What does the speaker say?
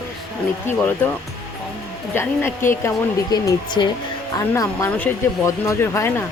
মানে কি বলতো, জানি না কে কেমন দিকে নিচ্ছে। আর না, মানুষের যে বদনজর হয় না।